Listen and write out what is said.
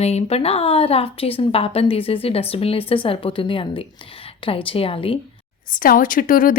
ఏం పడినా ఆ ర్యాప్ చేసిన పేపర్ని తీసేసి డస్ట్బిన్లో వేస్తే సరిపోతుంది అంది. ట్రై చేయాలి. స్టవ్ చుట్టూరు.